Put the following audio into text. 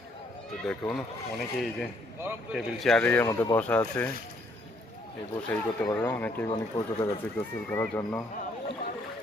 তো দেখুন, অনেকেই এই যে টেবিল চেয়ারের মধ্যে বসা আছে, এই বসেই করতে পারবে। অনেকেই অনেক পর্যটক আছে গোসল করার জন্য।